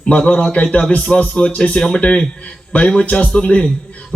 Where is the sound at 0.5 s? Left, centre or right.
Left.